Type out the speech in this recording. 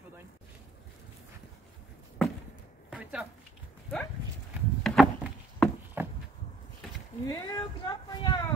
Wil doen. Goed zo. Door. Heel knap van jou.